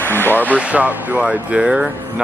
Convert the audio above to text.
Barbershop, do I dare?